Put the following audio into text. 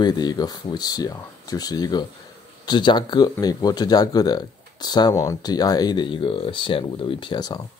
的一个服务器啊，就是一个芝加哥，美国芝加哥的三网 GIA 的一个线路的 VPS 啊。